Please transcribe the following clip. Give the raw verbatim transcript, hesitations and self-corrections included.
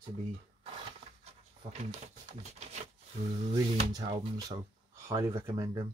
To be fucking brilliant albums, so highly recommend them.